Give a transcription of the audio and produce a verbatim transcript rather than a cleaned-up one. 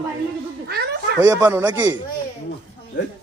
হইয়া পানো নাকি?